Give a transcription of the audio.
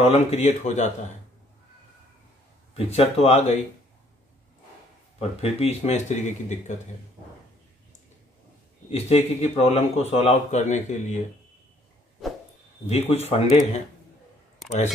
Problem create हो जाता है। पिक्चर तो आ गई पर फिर भी इसमें इस तरीके की दिक्कत है। इस तरीके की प्रॉब्लम को सॉल्व आउट करने के लिए भी कुछ फंडे हैं। और ऐसे।